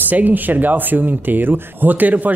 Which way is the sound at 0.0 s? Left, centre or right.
Right.